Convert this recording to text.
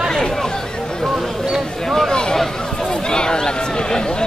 La que se le pegó.